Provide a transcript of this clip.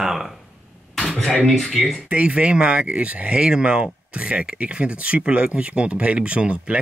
Begrijp me niet verkeerd. TV maken is helemaal te gek. Ik vind het superleuk, want je komt op hele bijzondere plekken.